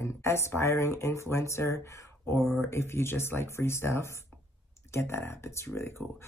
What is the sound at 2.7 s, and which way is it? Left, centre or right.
Speech, left.